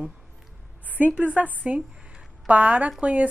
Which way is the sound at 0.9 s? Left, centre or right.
Right.